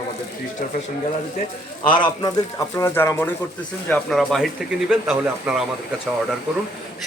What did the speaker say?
আমাদের three star fashion গ্যালারিতে। আর আপনারা যারা মনে করতেছেন যে আপনারা বাহির থেকে নেবেন, তাহলে আপনারা আমাদের কাছে অর্ডার করুন।